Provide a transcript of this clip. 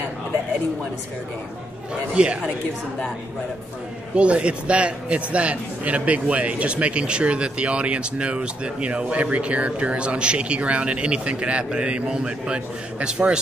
That anyone is fair game. And it kind of gives them that right up front. Well, it's that in a big way, just making sure that the audience knows that, you know, every character is on shaky ground and anything could happen at any moment. But as far as